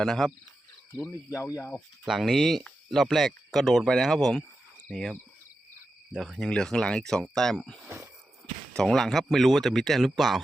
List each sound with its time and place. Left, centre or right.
0.0 s speech: centre
2.0 s speech: centre
6.1 s speech: centre
7.9 s a sound: right
8.7 s speech: centre